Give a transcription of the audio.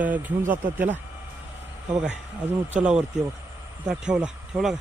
घेऊन जातात त्याला. हा बघा, अजून उचलला वरती आहे बघा. आता ठेवला, ठेवला का?